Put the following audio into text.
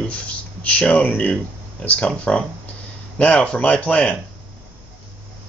Shown you has come from. Now for my plan.